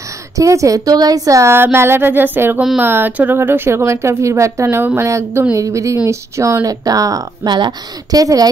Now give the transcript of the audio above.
ঠিক আছে। তো গাইস মেলাটা জাস্ট এরকম ছোটোখাটো, সেরকম একটা ভিড়ভাট্টা নেই, মানে একদম নিরিবিলি নিশ্চন একটা মেলা, ঠিক আছে গাইস।